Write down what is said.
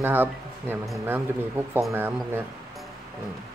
นะครับ เนี่ยมันเห็นไหมมันจะมีพวกฟองน้ำพวกเนี้ย